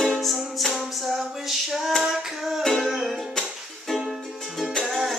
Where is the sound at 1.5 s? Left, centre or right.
Centre.